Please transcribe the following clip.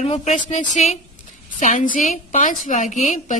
પ્રશ્ન છે, સાંજે 5 વાગે.